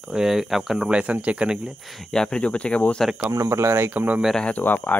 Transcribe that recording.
आपका normalisation check करने के लिए, या फिर जो बच्चे का बहुत सारे कम नंबर लग रहा है, कम नंबर मेरा है, तो आप